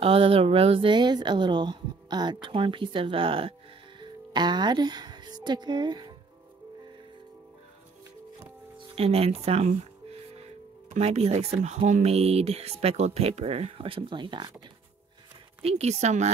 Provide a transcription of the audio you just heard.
All the little roses, a little torn piece of ad sticker. And then some, might be like some homemade speckled paper or something like that. Thank you so much.